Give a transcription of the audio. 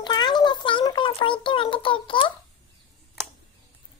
கால் இந்த ஸ்லைமுக்குள்ள போயிட்டு வந்துட்டு இருக்கு.